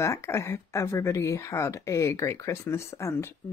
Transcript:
Back. I hope everybody had a great Christmas and